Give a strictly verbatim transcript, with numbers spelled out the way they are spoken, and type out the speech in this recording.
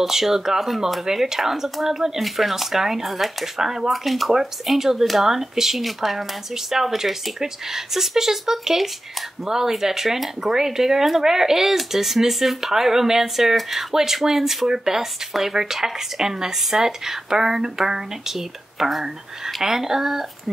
Chill, Goblin Motivator, Talons of Wildwood, Infernal Scarring, Electrify, Walking Corpse, Angel of the Dawn, Viashino Pyromancer, Salvager Secrets, Suspicious Bookcase, Volley Veteran, Gravedigger, and the rare is Dismissive Pyromancer, which wins for best flavor text in this set. Burn, burn, keep, burn. And uh,